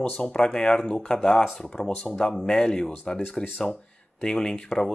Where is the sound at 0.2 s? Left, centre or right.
Centre.